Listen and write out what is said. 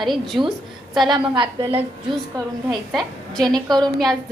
आहे ज्यूस. चला मग आपल्याला ज्यूस करून घ्यायचा आहे, जेणेकरून मी आज.